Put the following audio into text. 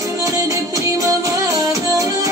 Floare de primăvară.